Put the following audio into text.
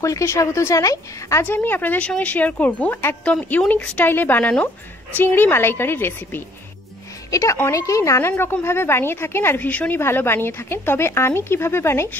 সকলকে স্বাগত জানাই। আজ আমি আপনাদের সঙ্গে শেয়ার করব একদম ইউনিক স্টাইলে বানানো চিংড়ি মালাইকারির রেসিপি। এটা অনেকেই নানান রকমভাবে বানিয়ে থাকেন আর ভীষণই ভালো বানিয়ে থাকেন, তবে আমি কিভাবে বানাই।